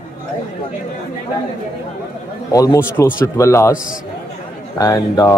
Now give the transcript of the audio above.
Almost close to 12 hours, and